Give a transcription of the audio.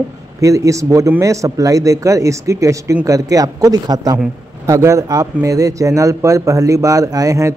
फिर इस बोर्ड में सप्लाई देकर इसकी टेस्टिंग करके आपको दिखाता हूँ। अगर आप मेरे चैनल पर पहली बार आए हैं।